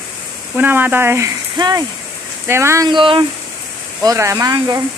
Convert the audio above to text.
Una mata de mango, otra de mango.